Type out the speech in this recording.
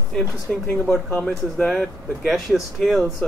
Interesting thing about comets is that the gaseous tails